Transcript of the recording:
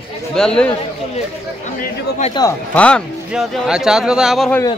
42। Fun. আচ্ছা, আজকে তো আবার পাইবেন।